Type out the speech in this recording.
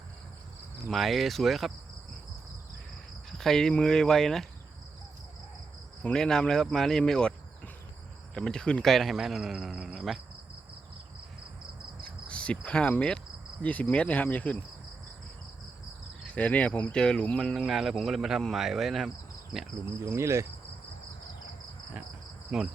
หมายสวยครับ ใครมือไวนะ ผมแนะนำเลยครับมานี่ไม่อด แต่มันจะขึ้นไกลนะเห็นไหมนั่นๆๆเห็นไหม15 เมตร 20 เมตรนะครับมันจะขึ้น แต่เนี่ยผมเจอหลุมมันตั้งนานแล้วผมก็เลยมาทำหมายไว้นะครับ เนี่ยหลุมอยู่ตรงนี้เลยนะนู่น